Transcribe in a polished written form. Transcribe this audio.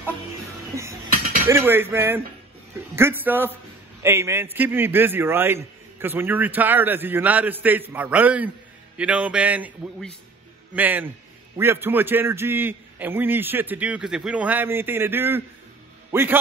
Anyways, man, good stuff. Hey, man, it's keeping me busy, right? Because when you're retired as a United States Marine, you know, man, we have too much energy and we need shit to do, because if we don't have anything to do, we